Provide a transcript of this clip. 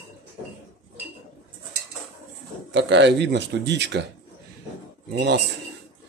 Такая видно, что дичка. Но у нас.